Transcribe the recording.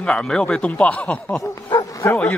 杆没有被冻爆，其实我一。